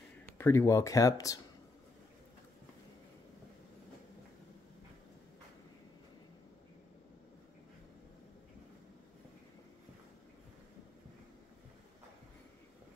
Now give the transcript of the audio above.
Pretty well kept.